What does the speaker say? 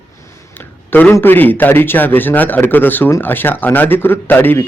तरुण पिढी ताडीच्या व्यसनात अडकत असून अशा अनाधिकृत ताडी.